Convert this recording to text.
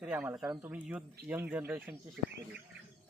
आम्हाला, कारण तुम्ही युथ यंग जनरेशनचे शेतकरी आहे.